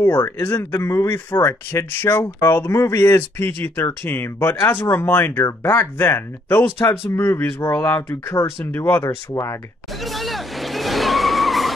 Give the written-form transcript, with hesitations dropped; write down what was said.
4. Isn't the movie for a kid's show? Well, the movie is PG-13, but as a reminder, back then, those types of movies were allowed to curse and do other swag.